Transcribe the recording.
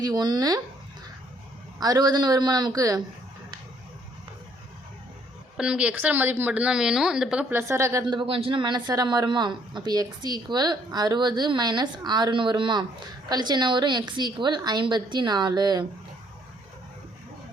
1 60ன்னு வருமா நமக்கு? இப்போ நமக்கு எக்ஸோட மதிப்பு மட்டும்தான் வேணும். இந்த பக்கம் ப்ளஸ் ஆறாக இந்த பக்கம் வந்துச்சுன்னா மைனஸ் ஆறாக மாறுமா? அப்போ X equal 60 minus 6ன்னு வருமா? கழிச்சு என்ன வரும்? X equal 54.